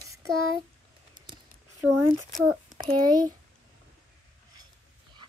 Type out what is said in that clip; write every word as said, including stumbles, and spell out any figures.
Guy, Florence Perry.